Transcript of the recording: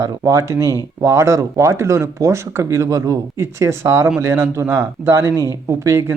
వాటిని వాడరు. వాటిలోని పోషక విలువలు ఇచ్చే సారము లేనందున దానిని ఉపయోగించరు.